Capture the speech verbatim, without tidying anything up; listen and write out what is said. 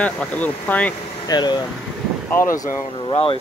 Like a little pint at a AutoZone or Raleigh.